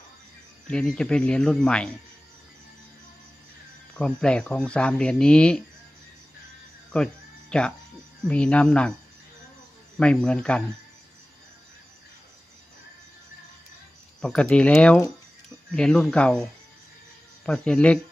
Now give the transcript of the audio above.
เหรียญนี้จะเป็นเหรียญรุ่นใหม่ ความแปลกของสามเหรียญนี้ ก็จะมีน้ำหนักไม่เหมือนกัน ปกติแล้วเหรียญรุ่นเก่าพระเศียรเล็ก